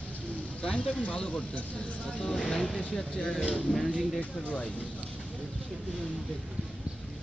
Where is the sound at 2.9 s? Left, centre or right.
Centre.